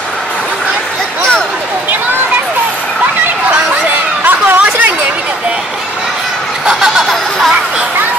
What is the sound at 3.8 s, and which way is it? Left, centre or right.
Chatter, right.